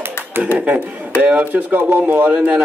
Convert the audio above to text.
I've just got one more and then